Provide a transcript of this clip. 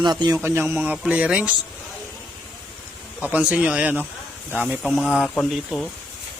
Natin yung kanyang mga flarings. Papansin nyo, ayan oh. Dami pang mga kwan dito, oh.